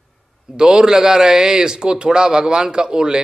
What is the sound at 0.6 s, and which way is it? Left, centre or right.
Speech, right.